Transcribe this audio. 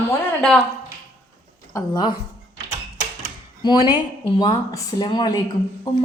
മോനാണടാ. അല്ലാ മോനെ, ഉമ്മ അസ്സലാമു അലൈക്കും. ഉമ്മ.